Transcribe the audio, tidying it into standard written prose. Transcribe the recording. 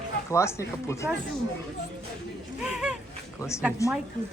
Класні капути. Кажу. Класні. Так, Майкл.